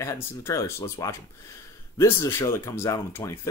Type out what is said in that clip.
I hadn't seen the trailer, so let's watch them. This is a show that comes out on the 23rd.